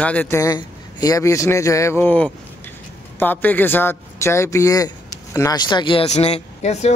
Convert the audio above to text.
खा देते हैं। ये अभी इसने जो है वो पापे के साथ चाय पिए, नाश्ता किया इसने। कैसे हो?